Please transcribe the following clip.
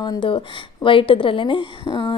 ಒಂದು ವೈಟ್ ಇದ್ರಲ್ಲೇ.